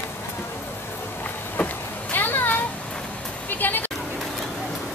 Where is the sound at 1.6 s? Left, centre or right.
Left.